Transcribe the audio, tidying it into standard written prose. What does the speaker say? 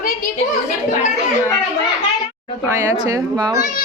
અહીંયા છે વાવ.